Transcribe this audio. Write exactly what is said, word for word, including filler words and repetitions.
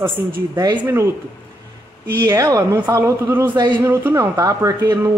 Assim, de dez minutos. E ela não falou tudo nos dez minutos não, tá? Porque no